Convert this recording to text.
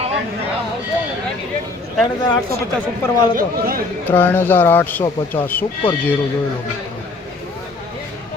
3850 ઉપર માલ હતો. 3850 સુપર જીરું જોઈ લો મિત્રો.